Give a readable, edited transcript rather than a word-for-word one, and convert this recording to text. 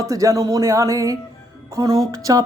যেন মনে আনে কনক।